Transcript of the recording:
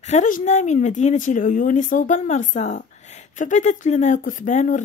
خرجنا من مدينة العيون صوب المرسى، فبدت لنا كثبان.